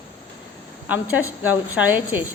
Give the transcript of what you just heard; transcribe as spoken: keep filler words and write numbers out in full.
आमच्या गाव शाळेचे.